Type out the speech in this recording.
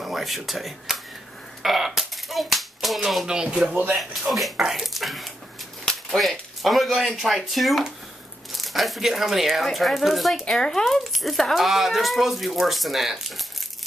My wife, she'll tell you. Oh no, don't get a hold of that. Okay, all right. Okay, I'm gonna go ahead and try two. I forget how many Adam tried to put Are those like airheads? Is that what they are? They're supposed to be worse than that.